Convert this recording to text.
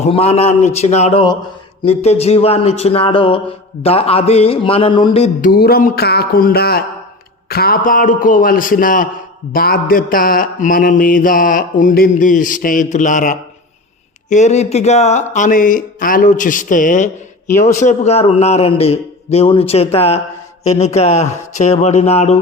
బహుమానాన్ని ఇచ్చినాడో, నిత్య జీవాన్ని ఇచ్చినాడో, అది మన నుండి దూరం కాకుండా కాపాడుకోవలసిన బాధ్యత మన మీద ఉండింది స్నేహితులారా. ఏ రీతిగా అని ఆలోచిస్తే యోసేపు గారు ఉన్నారండి. దేవుని చేత ఎన్నిక చేయబడినాడు.